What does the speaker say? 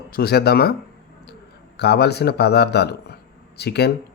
చూసేద్దామా? కావాల్సిన పదార్థాలు: చికెన్.